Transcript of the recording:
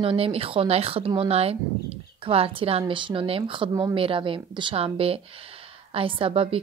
И хонаи худмонай, квартиран мешинонем, худмон меравем Душанбе. Ай сабаби.